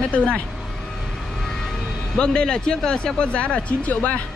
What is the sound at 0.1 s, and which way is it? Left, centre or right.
Speech, centre.